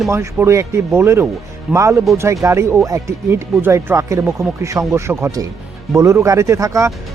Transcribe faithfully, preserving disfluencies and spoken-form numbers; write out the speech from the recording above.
মহেশপুরে একটি বোলেরো মাল বোঝাই গাড়ি ও একটি ইট বোঝাই ট্রাকের মুখোমুখি সংঘর্ষ ঘটে। বোলেরো গাড়িতে থাকা।